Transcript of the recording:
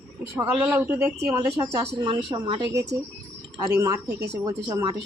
সকালবেলা উঠে দেখছি আমাদের সব চাষের মানুষ সব মাঠে গেছে, আর এই মাঠ থেকে এসে বলছে সব মাঠে।